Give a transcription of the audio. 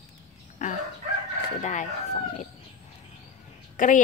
อ่ะ เสียดาย2 เม็ด เกลี่